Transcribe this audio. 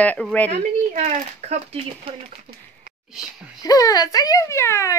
Ready. How many cup do you put in a cup of? Sayubia!